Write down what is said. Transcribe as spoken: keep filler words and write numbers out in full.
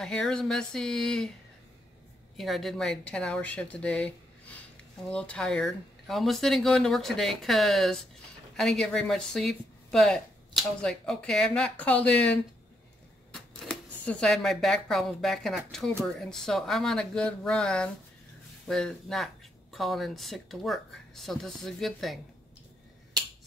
My hair is messy. You know, I did my ten hour shift today. I'm a little tired. I almost didn't go into work today 'cause I didn't get very much sleep, but I was like, okay, I'm not called in since I had my back problems back in October, and so I'm on a good run with not calling in sick to work. So this is a good thing.